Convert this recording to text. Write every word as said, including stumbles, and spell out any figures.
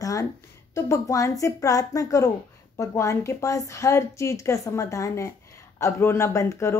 तो भगवान से प्रार्थना करो, भगवान के पास हर चीज़ का समाधान है। अब रोना बंद करो।